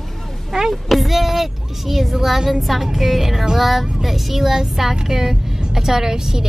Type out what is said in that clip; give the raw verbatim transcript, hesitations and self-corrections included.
Hi. This is it. She is loving soccer, and I love that she loves soccer. I told her if she